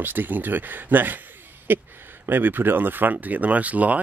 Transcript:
I'm sticking to it. No, maybe put it on the front to get the most light.